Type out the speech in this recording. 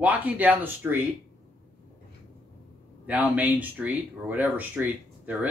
Walking down the street, down Main Street or whatever street there